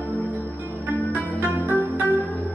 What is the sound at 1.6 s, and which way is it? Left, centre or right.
Music, left.